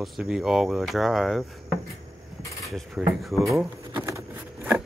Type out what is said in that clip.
Supposed to be all-wheel drive, which is pretty cool.